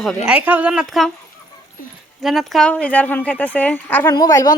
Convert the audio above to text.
হবে। আই খাও জান্নাত, খাও জান্নাত, খাও। এই যে আরফান খাইতেছে। আরফান মোবাইল বন্ধ।